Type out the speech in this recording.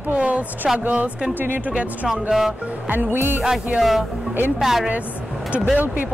People's struggles continue to get stronger, and we are here in Paris to build people.